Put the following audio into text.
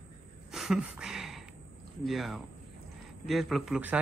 Dia peluk-peluk saya.